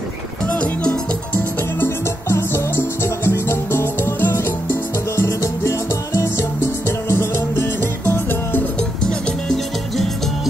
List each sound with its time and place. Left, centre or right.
0.5 s music: left
1.8 s music: left
9.0 s music: centre